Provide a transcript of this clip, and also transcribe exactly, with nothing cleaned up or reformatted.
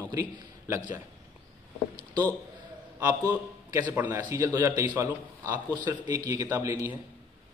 नौकरी लग जाए। तो आपको कैसे पढ़ना है सी जी एल दो हज़ार तेईस वालों, आपको सिर्फ एक ये किताब लेनी है।